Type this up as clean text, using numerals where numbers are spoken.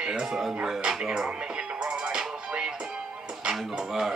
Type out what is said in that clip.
Hey, that's an ugly ass dog. I ain't gonna lie.